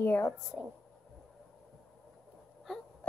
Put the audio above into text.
Year-olds thing.